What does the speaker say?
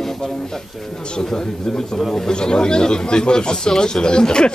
Gdyby to było bezawaryjne, to do tej pory wszyscy by strzelali.